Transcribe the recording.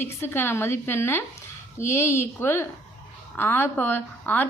சிக்ஸுக்கான மதிப்பு என்ன? A equal R power R.